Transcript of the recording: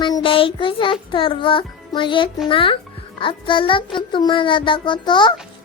मंडळी, कशा सर्व मजेत ना? चला तर तुम्हाला दाखवतो.